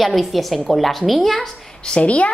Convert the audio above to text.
Ya lo hiciesen con las niñas, sería